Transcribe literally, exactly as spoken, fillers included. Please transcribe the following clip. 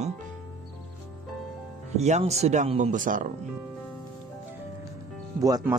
Yang sedang membesar. Buat masa